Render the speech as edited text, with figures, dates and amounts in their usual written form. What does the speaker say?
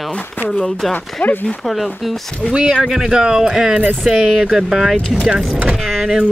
Poor little duck. Poor little goose. We are gonna go and say goodbye to Dustpan and